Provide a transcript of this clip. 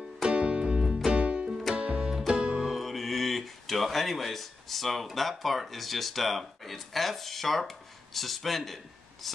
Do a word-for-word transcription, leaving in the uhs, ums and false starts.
Honey. Anyways, so that part is just, uh, it's F sharp suspended.